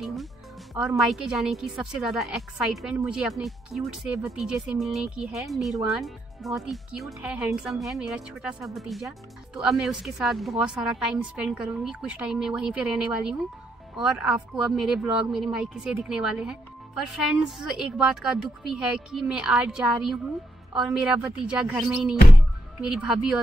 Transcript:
हूँ और मायके जाने की सबसे ज़्यादा एक्साइटमेंट मुझे अपने क्यूट से भतीजे से मिलने की है। निर्वाण बहुत ही क्यूट है, हैंडसम है मेरा छोटा सा भतीजा। तो अब मैं उसके साथ बहुत सारा टाइम स्पेंड करूँगी, कुछ टाइम मैं वहीं पे रहने वाली हूँ और आपको अब मेरे ब्लॉग मेरे मायके से दिखने वाले हैं। पर फ्रेंड्स, एक बात का दुख भी है कि मैं आज जा रही हूँ और मेरा भतीजा घर में ही नहीं है। मेरी भाभी और